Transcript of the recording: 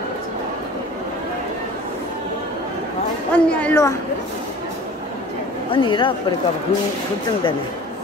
언니야, 일로 와. 언니 일어나 버릴까봐 걱정되네.